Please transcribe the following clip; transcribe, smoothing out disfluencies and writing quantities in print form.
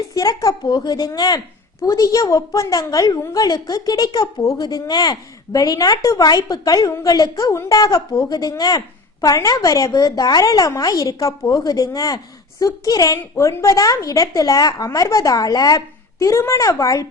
சிறக்க போகுதுங்க. புதிய ஒப்பந்தங்கள் உங்களுக்கு கிடைக்க போகுதுங்க. வெளிநாட்டு வாய்ப்புகள் உங்களுக்கு உண்டாக போகுதுங்க. பணவரவு தாராளமா இருக்க போகுதுங்க. சுக்கிரன் 9ஆம் இடத்துல அமர்வதால திருமண வாழ்க்கை.